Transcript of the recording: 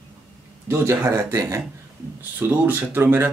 जो जहाँ रहते हैं, सुदूर क्षेत्रों में।